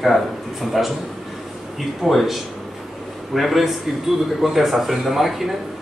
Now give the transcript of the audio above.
Tipo fantasma. E depois, lembrem-se que tudo o que acontece à frente da máquina.